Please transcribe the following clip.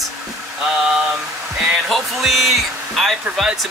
And hopefully I provide some